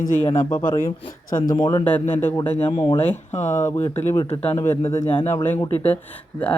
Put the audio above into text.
ചെയ്യണം. അപ്പോൾ പറയും, ചന്തുമോളുണ്ടായിരുന്നു എന്റെ കൂടെ, ഞാൻ മോളെ വീട്ടിൽ വിട്ടിട്ടാണ് വരുന്നത്, ഞാൻ അവളെയും കൂട്ടിയിട്ട്.